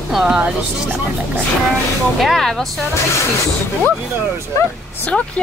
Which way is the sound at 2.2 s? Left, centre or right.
Centre.